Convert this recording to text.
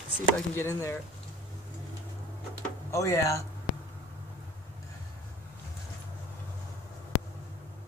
See if I can get in there. Oh yeah.